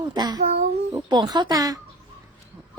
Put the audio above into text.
ตา ลูกโป่งเข้าตา